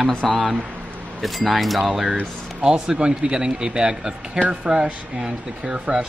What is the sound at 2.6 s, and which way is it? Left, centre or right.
Speech, right.